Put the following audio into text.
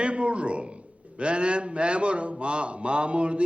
Memurum. Benim memurum. Mamur.